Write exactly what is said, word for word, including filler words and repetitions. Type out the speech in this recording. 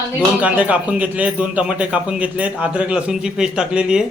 दोन कांदे कापून घेतले, दोन टमाटे कापून घेतलेत, अद्रक लसूणची पेस्ट टाकलेली आहे.